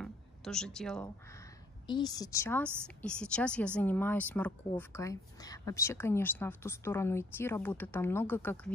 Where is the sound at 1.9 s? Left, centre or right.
Centre.